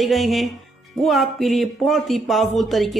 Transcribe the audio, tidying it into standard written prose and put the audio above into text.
गए हैं वो आपके लिए बहुत ही पावरफुल तरीके।